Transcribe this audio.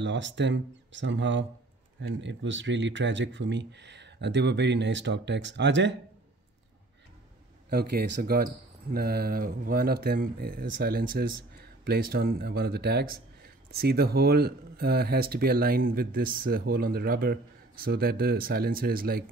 Lost them somehow, and it was really tragic for me. They were very nice TalkTacs. Ajay? Okay, so got one of them silencers placed on one of the tags. See, the hole has to be aligned with this hole on the rubber so that the silencer is like